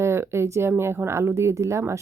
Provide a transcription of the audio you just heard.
এই যে আমি এখন আলু দিয়ে দিলাম আর।